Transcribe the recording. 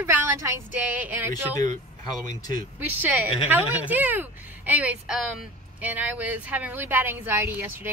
Valentine's Day, and we should do Halloween too. We should. Halloween too. Anyways, and I was having really bad anxiety yesterday.